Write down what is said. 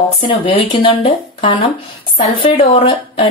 Oxygen ഉപയോഗിക്കുന്നുണ്ട്. കാരണം sulphide ഓറിന്റെ